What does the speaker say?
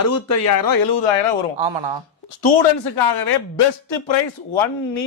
65,000 70,000 வரும். ஆமாண்ணா. ஸ்டூடெண்ட்ஸுக்காகவே best price. 1.